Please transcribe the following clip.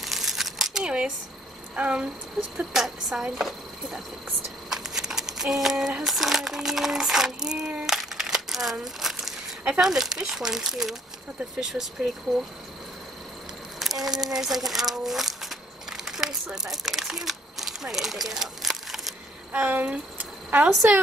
Anyways, let's put that aside, get that fixed. And I have some of these down here. I found a fish one too. I thought the fish was pretty cool. And then there's like an owl bracelet back there too. I'm not gonna dig it out. I also